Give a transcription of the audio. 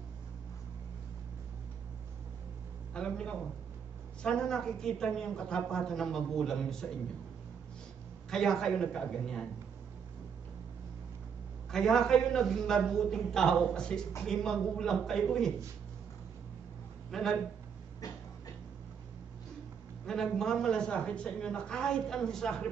Alam niyo, sana nakikita niyo yung katapatan ng magulang niyo sa inyo. Kaya kayo nagkaganyan. Kaya kayo naging mabuting tao kasi may magulang kayo eh. Na nagmamalasakit sa inyo na kahit anong sacrifice.